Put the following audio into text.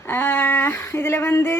இதில் வந்து